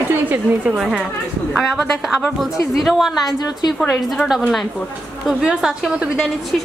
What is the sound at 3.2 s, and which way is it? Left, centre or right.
Speech, left.